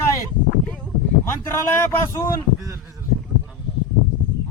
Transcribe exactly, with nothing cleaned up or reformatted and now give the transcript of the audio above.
आहेत. मंत्रालयापासून.